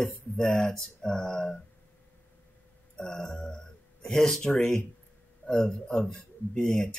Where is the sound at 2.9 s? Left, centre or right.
Centre.